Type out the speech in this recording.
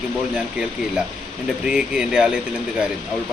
ഞാൻ കേൾക്കുകയില്ല. എന്റെ പ്രിയയ്ക്ക് എന്റെ ആലയത്തിൽ എന്ത് കാര്യം? അവൾ.